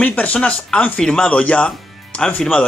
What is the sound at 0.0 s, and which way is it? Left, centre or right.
Speech, left.